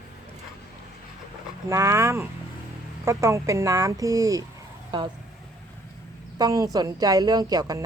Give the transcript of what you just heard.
น้ำ ก็ต้องเป็นน้ำที่ ต้องสนใจเรื่องเกี่ยวกับ